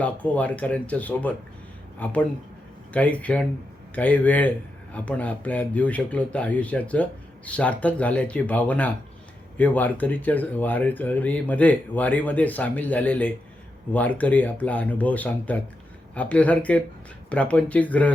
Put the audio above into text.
लाखो वारकऱ्यांच्या सोबत आपण काही क्षण, काही वेळ आपण आपल्या देऊ शकलो तर आयुष्याचं सार्थक झाल्याची भावना हे वारीमध्ये सामील झालेले वारकरी आपला अनुभव सांगतात. आपल्यासारखे प्रापंचिक ग्रह.